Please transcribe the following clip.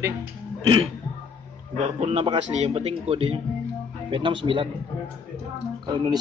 Deh. Biarpun nampak asli, yang penting kodenya. Vietnam 9. Kalau Indonesia.